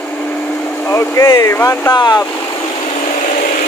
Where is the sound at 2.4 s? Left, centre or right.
Left.